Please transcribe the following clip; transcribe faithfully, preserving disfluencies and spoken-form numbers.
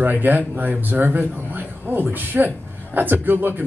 I get and I observe it. I'm like, holy shit, that's a good looking.